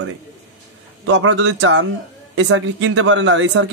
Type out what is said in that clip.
তো আপনারা যদি চান এই সার্কিট কিনতে পারেন। আর এই সার্কিট।